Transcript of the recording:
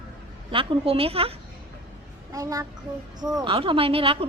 รักคุณครูไหมคะ ไม่รักคุณครู เอาทำไมไม่รักคุณ